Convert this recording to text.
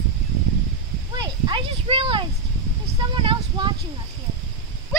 Wait, I just realized there's someone else watching us here.